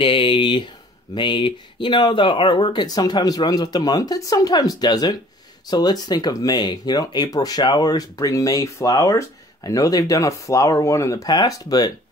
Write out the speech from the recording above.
Day, May. You know, the artwork, it sometimes runs with the month. It sometimes doesn't. So let's think of May. You know, April showers, bring May flowers. I know they've done a flower one in the past, but